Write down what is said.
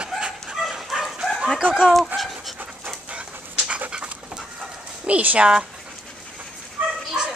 My Coco. Misha.